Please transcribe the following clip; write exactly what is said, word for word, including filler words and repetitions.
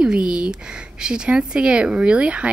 She tends to get really high.